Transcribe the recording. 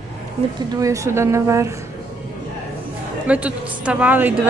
Не піду я сюди наверх. Ми тут вставали і.